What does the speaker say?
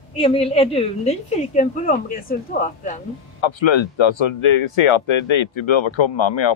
Emil, är du nyfiken på de resultaten? Absolut, alltså vi ser att det är dit vi behöver komma, mer.